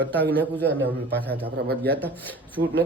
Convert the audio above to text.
બતાવી નાખ્યું છે અને અમે પાછા જાફરાબાદ ગયા હતા. શૂટ.